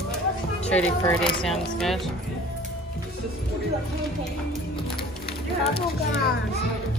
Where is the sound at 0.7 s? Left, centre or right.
Centre.